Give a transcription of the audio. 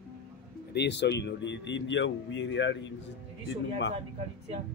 Eriiso lino lindya bubi era Eriiso linuma. Lyatandika litya?